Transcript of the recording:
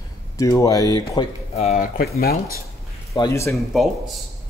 Do a quick mount by using bolts.